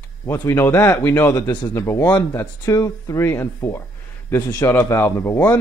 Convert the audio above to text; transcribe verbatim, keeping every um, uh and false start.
Once we know that, we know that this is number one, that's two, three, and four. This is shutoff valve number one.